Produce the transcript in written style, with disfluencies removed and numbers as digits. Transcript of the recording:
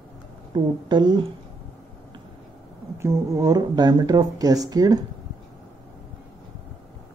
Total और diameter of cascade.